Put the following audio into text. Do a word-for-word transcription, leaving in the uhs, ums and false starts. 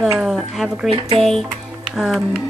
Uh, have a great day. Um,